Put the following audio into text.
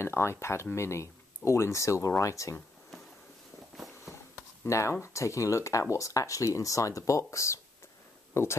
iPad mini, all in silver writing. Now, taking a look at what's actually inside the box, we'll take